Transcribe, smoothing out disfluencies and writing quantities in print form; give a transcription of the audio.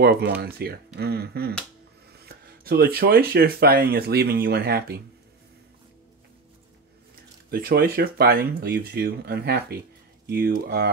Four of Wands here. So the choice you're fighting is leaving you unhappy. The choice you're fighting leaves you unhappy. You